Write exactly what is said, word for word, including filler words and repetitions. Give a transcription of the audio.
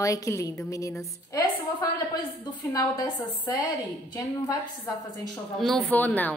Olha que lindo, meninas. Esse eu vou falar depois do final dessa série. Jenny não vai precisar fazer enxoval de Não vou, não.